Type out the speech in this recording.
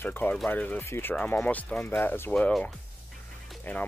Called Riders of the Future. I'm almost done that as well, and I'm